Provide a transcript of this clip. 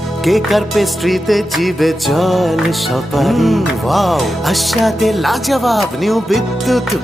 Cake আর পেস্ট্রিতে জিভে জল সপারি, wow, আশাতে লাজবাব নিউ বিদ্যুৎ।